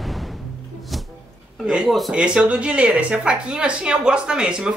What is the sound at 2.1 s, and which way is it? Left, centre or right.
A man's voice, centre.